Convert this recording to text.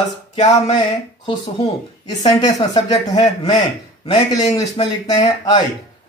क्या मैं खुश हूँ? इस सेंटेंस में सब्जेक्ट है मैं। मैं के लिए इंग्लिश में लिखते हैं आई।